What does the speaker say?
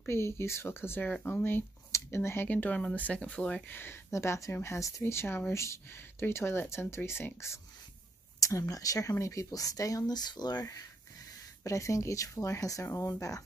Be useful because there are only in the Haggin dorm on the second floor. The bathroom has 3 showers, 3 toilets, and 3 sinks. And I'm not sure how many people stay on this floor, but I think each floor has their own bathroom.